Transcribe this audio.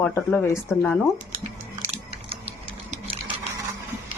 వాటర్లో వేస్తున్నాను.